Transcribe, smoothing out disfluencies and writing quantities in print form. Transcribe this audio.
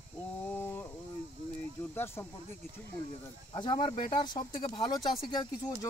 ও ওই জোরদার সম্পর্কে কিছু বলবে আর কি। আচ্ছা, আমার বেটার সব থেকে ভালো চাষিকে কিছু।